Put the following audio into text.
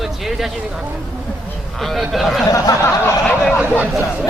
제일 자신 있는 거 같아요.